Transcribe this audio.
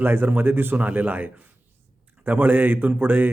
लायझरमध्ये दिसून आलेला आहे. त्यामुळे इथून पुढे.